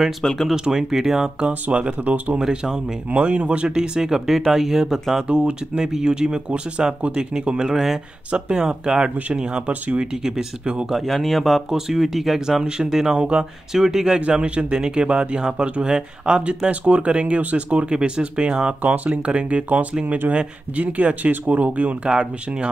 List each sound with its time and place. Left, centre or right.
0.2 s speech: centre
0.5 s speech: centre
1.5 s speech: right
2.4 s speech: centre
3.1 s speech: right; by 5.0 s centre
5.3 s speech: right
5.9 s speech: centre
8.3 s speech: right
11.1 s speech: centre
11.7 s speech: centre
12.6 s speech: centre
13.7 s speech: centre
14.2 s speech: right
22.1 s speech: right